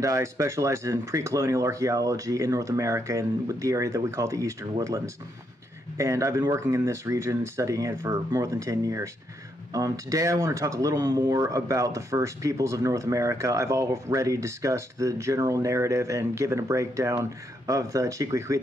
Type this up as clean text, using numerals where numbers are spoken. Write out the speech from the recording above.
I specialize in precolonial archaeology in North America and the area that we call the Eastern Woodlands. And I've been working in this region and studying it for more than 10 years. Today I want to talk a little more about the first peoples of North America. I've already discussed the general narrative and given a breakdown of the Chiquihuite.